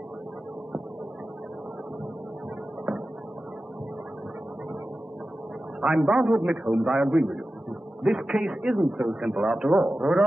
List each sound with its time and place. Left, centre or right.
5.8 s a man's voice: centre
8.6 s speech: centre
9.0 s a man's voice: centre